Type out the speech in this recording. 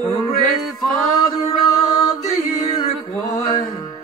O great father of the Iroquois.